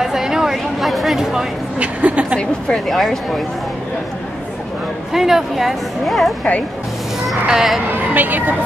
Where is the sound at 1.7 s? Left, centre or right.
Right.